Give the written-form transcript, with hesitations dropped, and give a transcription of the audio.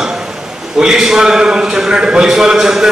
Police వాళ్ళు ముందు చెప్పినట్టు పోలీస్ వాళ్ళు చెప్తే.